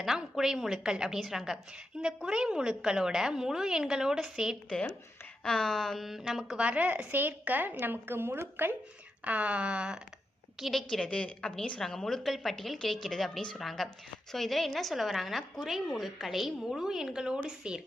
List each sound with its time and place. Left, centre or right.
0.0 s a sound: centre
0.9 s a woman's voice: centre
5.4 s a woman's voice: centre
6.6 s a woman's voice: right
9.2 s speech: right
10.6 s a woman's voice: centre
10.8 s a woman's voice: centre
11.8 s a woman's voice: centre